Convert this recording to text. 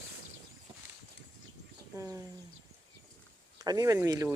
อันนี้มันมีรู